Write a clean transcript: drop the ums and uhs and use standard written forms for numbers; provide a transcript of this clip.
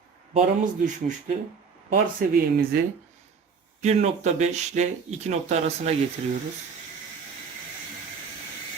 Barımız düşmüştü. Bar seviyemizi 1.5 ile 2 nokta arasına getiriyoruz.